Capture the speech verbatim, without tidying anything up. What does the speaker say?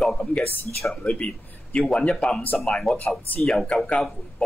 個咁嘅市場裏邊，要揾一百五十萬，我投資又夠加回報。